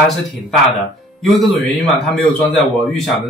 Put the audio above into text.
还是挺大的。因为各种原因嘛，它没有装在我预想的。